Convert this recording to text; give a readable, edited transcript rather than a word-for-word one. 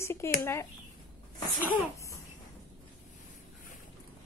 Sikile.